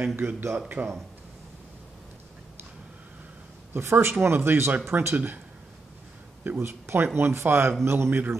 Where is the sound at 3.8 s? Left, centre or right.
Right.